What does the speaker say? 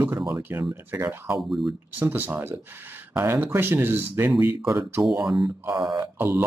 Look at a molecule and figure out how we would synthesize it. And the question is then we've got to draw on a lot.